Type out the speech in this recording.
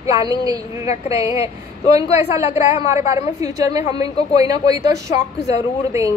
Planning रख रहे हैं। तो इनको ऐसा लग रहा है हमारे बारे में फ्यूचर में हम इनको कोई ना कोई तो शॉक ज़रूर देंगे।